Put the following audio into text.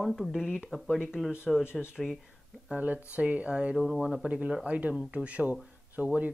Want to delete a particular search history, let's say I don't want a particular item to show, so what you